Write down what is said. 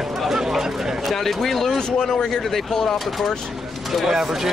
Now, did we lose one over here? Did they pull it off the course? Yeah, Virginia.